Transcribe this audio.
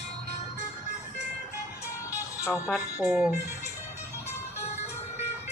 ข้าวผัดปู